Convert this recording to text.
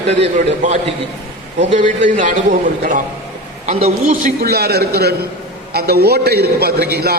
எங்களுடைய பாட்டிக்கு. உங்க வீட்டில் இந்த அனுபவம் இருக்கலாம். அந்த ஊசிக்குள்ளார இருக்கிற அந்த ஓட்டை இருக்கு பார்த்துருக்கீங்களா?